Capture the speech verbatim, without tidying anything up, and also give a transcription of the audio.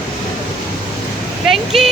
Venky.